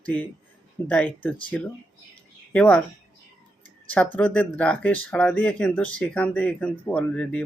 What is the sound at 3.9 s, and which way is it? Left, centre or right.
Speech, centre.